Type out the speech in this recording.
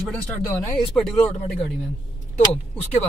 Button start दबाना है इस पर्टिकुलर ऑटोमेटिक गाड़ी में। तो उसके बाद।